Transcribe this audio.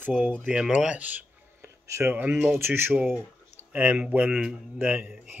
For the MLS. So I'm not too sure when he